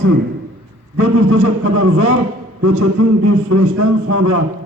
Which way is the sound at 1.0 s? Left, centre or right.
Right.